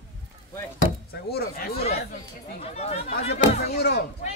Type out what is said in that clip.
Seguro, seguro. Despacio, pero seguro.